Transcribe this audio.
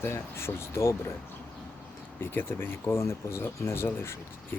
Те щось добре, яке тебе ніколи не залишить.